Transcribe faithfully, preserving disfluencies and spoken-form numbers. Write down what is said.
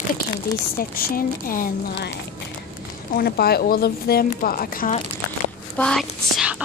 The candy section, and like I want to buy all of them, but I can't. But.